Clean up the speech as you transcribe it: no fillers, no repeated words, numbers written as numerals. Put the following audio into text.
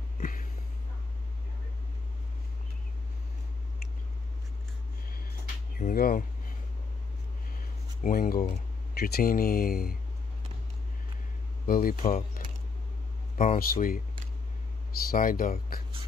Here we go. Wingull, Dratini, Lillipup, Bounsweet, Psyduck.